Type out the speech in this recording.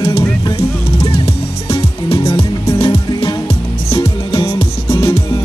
Golpe. Y mi talento de barrial. Música.